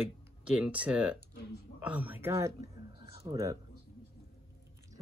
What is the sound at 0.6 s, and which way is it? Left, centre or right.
Speech, centre.